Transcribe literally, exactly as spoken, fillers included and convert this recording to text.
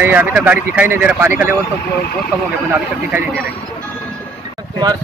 नहीं, अभी तक गाड़ी दिखाई नहीं दे रहा। पानी का लेवल तो बहुत कम हो गया, अभी तक दिखाई नहीं दे रहा है। कुमार।